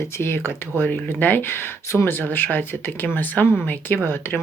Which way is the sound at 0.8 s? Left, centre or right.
Left.